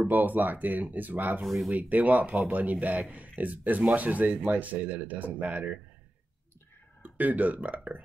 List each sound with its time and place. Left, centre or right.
0.0 s speech: right
1.4 s speech: centre
1.7 s speech: right
7.0 s speech: right